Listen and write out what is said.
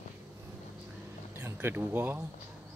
Yang keduo.